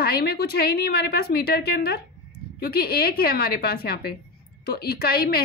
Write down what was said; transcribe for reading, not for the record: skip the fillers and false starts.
में कुछ है ही नहीं हमारे पास मीटर के अंदर, क्योंकि एक है हमारे पास यहाँ पे, तो इकाई में।